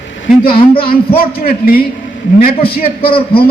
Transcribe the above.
কিন্তু আমরা unfortunately negotiate করার ক্ষমতা।